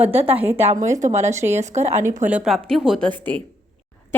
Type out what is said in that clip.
पद्धत आहे, त्यामुळेच तुम्हाला श्रेयस्कर आणि फलप्राप्ती होत असते.